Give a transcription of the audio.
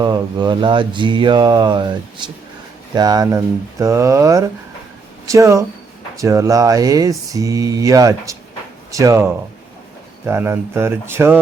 गला GH. त्यानंतर च, चला आहे CH, च. त्यानंतर छ.